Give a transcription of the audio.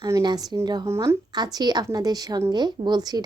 আমি নাসরিন রহমান আছি আপনাদের সঙ্গে, বলছি।